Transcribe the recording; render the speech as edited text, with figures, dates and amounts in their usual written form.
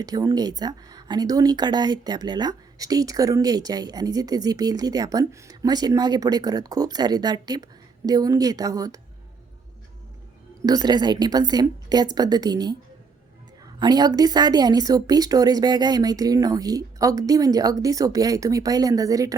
ठेवून घ्यायचा आणि दोन्ही कडा आहेत ते आपल्याला स्टिच करून घ्यायचे आहे. आणि जिथे झीप येईल तिथे आपण मशीन मागे पुढे करत खूप सारी दाट टीप देऊन घेत आहोत. दुसऱ्या साईडने पण सेम त्याच पद्धतीने. आणि अगदी साधी आणि सोपी स्टोरेज बॅग आहे मैत्रिणींनो ही, अगदी म्हणजे अगदी सोपी आहे. तुम्ही पहिल्यांदा जरी ट्राय